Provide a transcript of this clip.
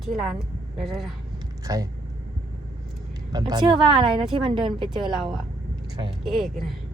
ที่ร้านเดี๋ยวๆ ใคร ปัน มันชื่อว่าอะไรนะที่มันเดินไปเจอเราอ่ะ ใคร เอกนะ